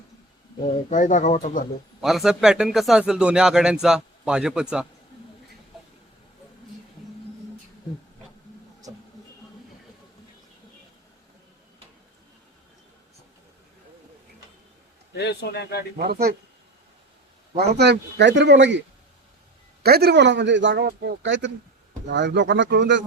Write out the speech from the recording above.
काय जागा वाटप झालं? महाराज साहेब, पॅटर्न कसा असेल दोन्ही आघाड्यांचा, भाजपचा? महाराज साहेब, महाराज साहेब, काहीतरी बोला की, काहीतरी बोला, म्हणजे जागा वाटप काहीतरी लोकांना कळून द्या.